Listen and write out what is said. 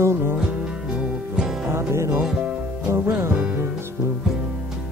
So long, Lord, Lord, I've been all around this world.